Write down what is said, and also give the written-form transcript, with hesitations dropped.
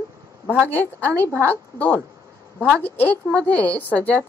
भाग 1 आणि भाग 2. भाग 1 मध्ये सजाती.